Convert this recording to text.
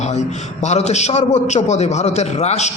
হয়। ভারতের সর্বোচ্চ পদে ভারতের রাষ্ট্র।